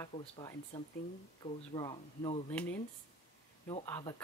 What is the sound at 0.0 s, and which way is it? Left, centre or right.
Speech, centre.